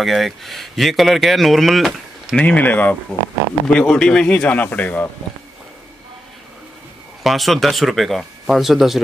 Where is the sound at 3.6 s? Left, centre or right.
Centre.